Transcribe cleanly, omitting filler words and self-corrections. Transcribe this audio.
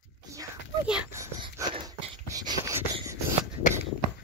Yeah.